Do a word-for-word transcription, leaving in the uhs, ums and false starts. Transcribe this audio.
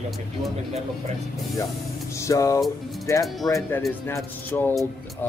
El objetivo es venderlo fresco. Yeah. So that bread that is not sold. Uh,